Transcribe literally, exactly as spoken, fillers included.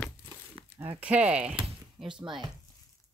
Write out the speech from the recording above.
Okay, here's my.